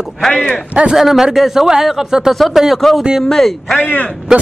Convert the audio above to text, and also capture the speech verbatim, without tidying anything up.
S N M Hargeysa waxay qabsatay soddon iyo kowdii Mey.